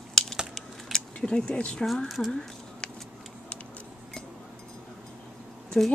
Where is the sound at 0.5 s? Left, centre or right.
Centre.